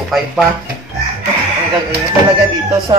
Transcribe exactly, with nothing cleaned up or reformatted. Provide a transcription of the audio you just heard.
Buhay pa. Ang galing talaga dito sa